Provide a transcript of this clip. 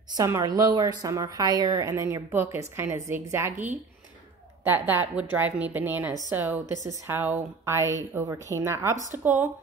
Some are lower, some are higher, and then your book is kind of zigzaggy. That would drive me bananas. So this is how I overcame that obstacle.